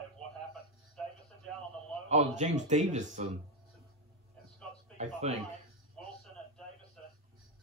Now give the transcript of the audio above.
Oh, James Davison. I think.